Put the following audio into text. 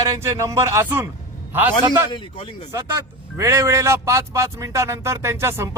Number असून हा सतत कॉलिंग झालेली, कॉलिंग झाली. सतत वेळेवेळेला 5-5 मिनिटानंतर त्यांच्या संपर्क.